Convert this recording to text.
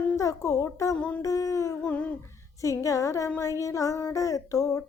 அந்த கோட்டமுண்டு உன் சிங்கார மயிலாட.